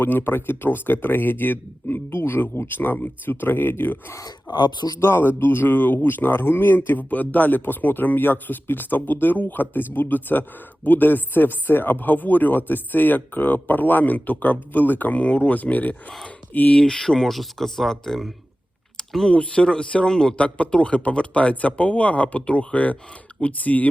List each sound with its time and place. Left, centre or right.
0.0 s speech: left
4.9 s speech: left
16.2 s a sound: left
16.7 s speech: centre
18.9 s typing: centre
19.3 s speech: left